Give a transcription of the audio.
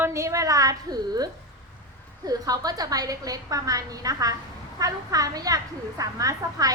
ต้นนี้เวลาถือ เขาก็จะใบเล็กๆประมาณนี้นะคะ ถ้าลูกค้าไม่อยากถือสามารถสะพาย